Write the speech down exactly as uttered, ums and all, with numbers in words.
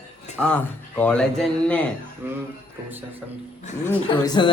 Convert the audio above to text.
ആ, കോളേജ് തന്നെ. ഉം, ട്യൂഷൻ. ഉം, ട്യൂഷൻ.